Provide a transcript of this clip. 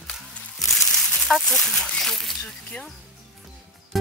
А co ty masz dziki?